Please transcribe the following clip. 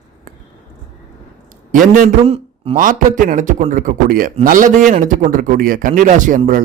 என்றென்றும் மாற்றத்தை நினைத்துக் கொண்டிருக்கக்கூடிய, நல்லதையே நினைத்துக் கொண்டிருக்கக்கூடிய கன்னிராசி அன்பர்கள்.